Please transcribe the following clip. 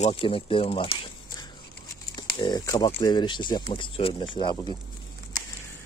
Kabak yemeklerim var. Kabaklı ev eriştesi yapmak istiyorum mesela bugün.